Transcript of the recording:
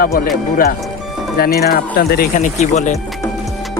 বলে, বুড়া। জানি না আপনাদের এখানে কি বলে।